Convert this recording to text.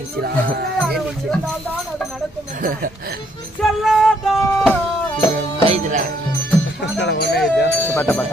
இருந்தால்தான் அது நடக்கும். செல்லாதா. Cepat cepat.